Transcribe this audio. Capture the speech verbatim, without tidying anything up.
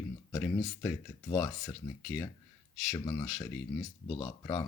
Перемістити два сірники, щоб наша рівність була правильною.